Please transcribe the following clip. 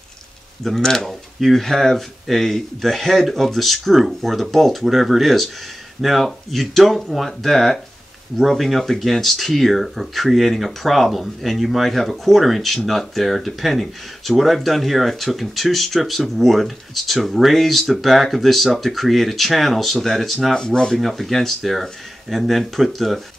the metal, you have the head of the screw or the bolt, whatever it is. Now, you don't want that rubbing up against here or creating a problem, and you might have a 1/4 inch nut there depending. So what I've done here, I've taken two strips of wood to raise the back of this up to create a channel so that it's not rubbing up against there, and then put the